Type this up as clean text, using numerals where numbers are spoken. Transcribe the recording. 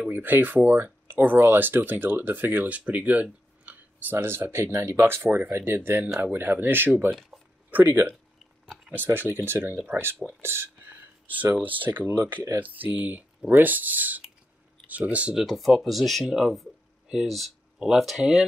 What you pay for. Overall, I still think the figure looks pretty good. It's not as if I paid 90 bucks for it. If I did, then I would have an issue, but pretty good, especially considering the price point. So let's take a look at the wrists. So this is the default position of his left hand.